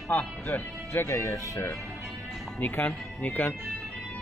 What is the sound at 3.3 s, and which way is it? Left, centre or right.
Speech, left.